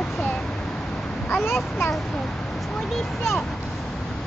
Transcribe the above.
On this mountain, 46.